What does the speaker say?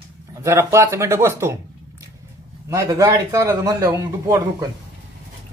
जरा 5 मिनिटं बसतो, नाही तर गाडी चालायचं म्हणल्यावर मग पोट दुखन.